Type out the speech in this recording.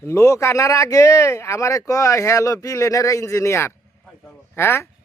লোক আনার আগে আমারে কয় হ্যালো প্লেনের ইঞ্জিনিয়ার। হ্যাঁ।